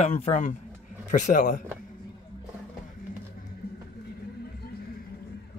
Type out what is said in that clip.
Something from Priscilla.